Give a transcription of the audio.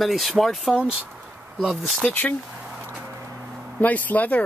Many smartphones. Love the stitching. Nice leather.